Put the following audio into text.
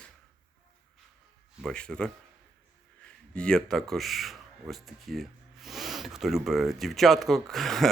Бачите, так? Є також ось такі, хто любить дівчаток.